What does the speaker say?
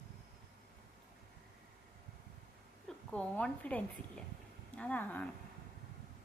ഒരു കോൺഫിഡൻസ് ഇല്ല, അതാണ്.